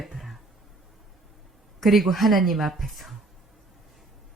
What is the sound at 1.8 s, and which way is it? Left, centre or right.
Speech, centre.